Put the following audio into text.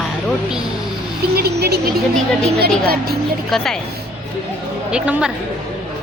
रोटी. डिंग डिंग डिंग. डिंग डिंग डिंग. कसं आहे? एक नंबर.